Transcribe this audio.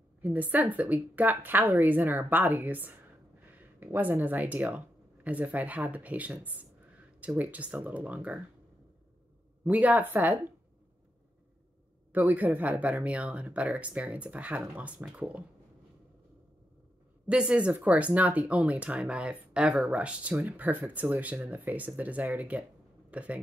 In the sense that we got calories in our bodies, it wasn't as ideal as if I'd had the patience to wait just a little longer. We got fed, but we could have had a better meal and a better experience if I hadn't lost my cool. This is, of course, not the only time I've ever rushed to an imperfect solution in the face of the desire to get the thing.